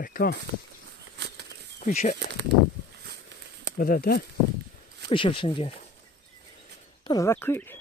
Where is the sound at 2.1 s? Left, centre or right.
Right.